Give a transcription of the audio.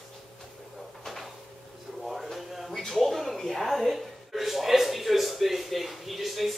Is there water there now? We told them that we had it. They're just pissed because he just thinks.